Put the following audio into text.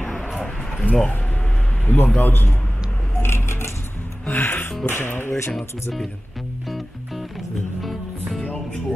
有没有？有没有很高级？我也想要住这边。是。不错。